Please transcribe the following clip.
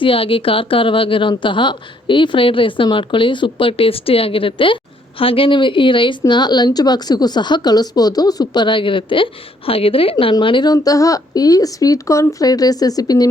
ಆಗಿ ಖಾರ ಖಾರವಾಗಿರುವಂತಹ ಈ ಫ್ರೈಡ್ ರೈಸ್ನ ಮಾಡ್ಕೊಳ್ಳಿ, ಸೂಪರ್ ಟೇಸ್ಟಿಯಾಗಿರುತ್ತೆ. ಹಾಗೆ ನೀವು ಈ ರೈಸ್ನ ಲಂಚ್ ಬಾಕ್ಸಿಗೂ ಸಹ ಕಳಿಸ್ಬೋದು, ಸೂಪರಾಗಿರುತ್ತೆ. ಹಾಗಿದ್ರೆ ನಾನು ಮಾಡಿರುವಂತಹ ಈ sweet corn fried rice recipe.